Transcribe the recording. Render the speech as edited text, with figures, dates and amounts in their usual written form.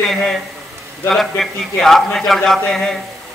हैं, गलत व्यक्ति के हाथ में चढ़ जाते हैं।